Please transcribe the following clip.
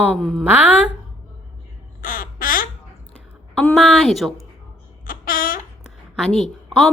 엄마, 엄마 해줘. 아니,